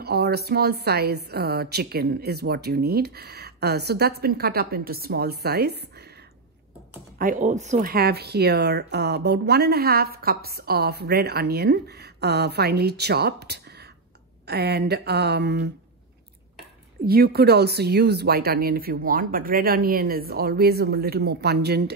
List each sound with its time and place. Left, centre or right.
0.0 s speech: right
7.2 s speech: right
17.0 s speech: right